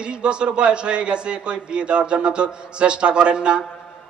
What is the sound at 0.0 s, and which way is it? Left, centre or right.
Speech, right.